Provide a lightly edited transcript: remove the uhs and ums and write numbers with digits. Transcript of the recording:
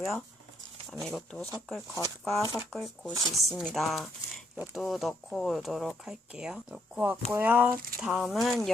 그다음에 이것도 섞을 것과 섞을 곳이 있습니다. 이것도 넣고 오도록 할게요. 넣고 왔고요. 다음은.